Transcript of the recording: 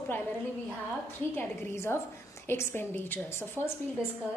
Primarily we have three categories of expenditure. So first we'll discuss